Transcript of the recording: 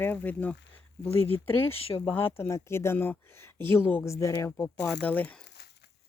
Видно, були вітри, що багато накидано гілок з дерев попадали.